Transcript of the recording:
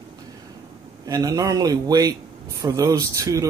And I normally wait for those two to